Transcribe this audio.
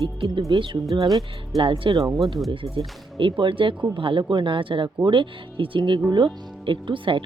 কিন্তু বেশ সুন্দরভাবে লালচে রঙও ধরে এসেছে। এই পর্যায়ে খুব ভালো করে নাড়াচাড়া করে চিচিঙ্গেগুলো একটু সাইড।